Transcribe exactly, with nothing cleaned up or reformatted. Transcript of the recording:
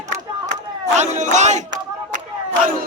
হারুন ভাই। হারুন।